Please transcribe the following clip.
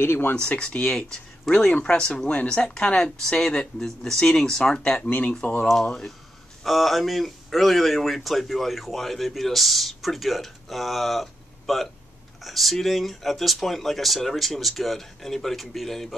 81-68. Really impressive win. Does that kind of say that the seedings aren't that meaningful at all? I mean, earlier the year we played BYU Hawaii. They beat us pretty good. But seeding, at this point, like I said, every team is good. Anybody can beat anybody.